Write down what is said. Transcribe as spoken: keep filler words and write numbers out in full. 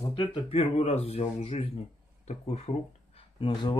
Вот это первый раз взял в жизни такой фрукт. Называется.